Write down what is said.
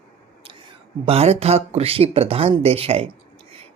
भारत हा कृषीप्रधान देश आहे.